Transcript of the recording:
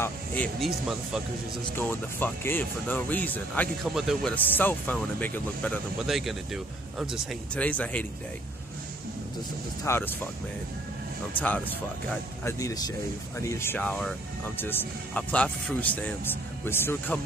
And these motherfuckers are just going the fuck in for no reason. I can come up there with a cell phone and make it look better than what they're gonna do. I'm just hating. Today's a hating day. I'm just tired as fuck, man. I'm tired as fuck. I need a shave. I need a shower. I applied for food stamps. We're still coming.